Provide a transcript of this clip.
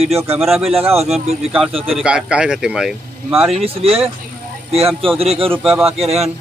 Video camera भी लगा, उसमें भी रिकॉर्ड सकते। काहे खातिर मारी? मारी इसलिए कि हम चौधरी के रुपया बाकी रहन।